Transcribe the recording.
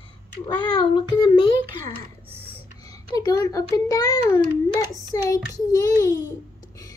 Wow, look at the meerkats. They're going up and down. That's so cute.